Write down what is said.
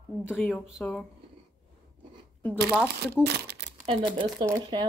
3 of zo. De laatste koek. En de beste waarschijnlijk.